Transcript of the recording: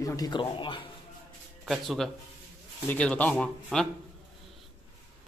ठीक करवाऊँगा मैं कैचू का लीकेज बताऊँ वहाँ, है ना।